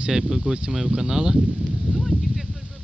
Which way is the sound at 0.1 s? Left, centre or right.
Centre.